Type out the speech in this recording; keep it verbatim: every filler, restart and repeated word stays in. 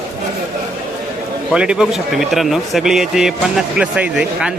Quality बघू शकता मित्रांनो सगळी याची पन्नास प्लस साईज आहे. कांदे.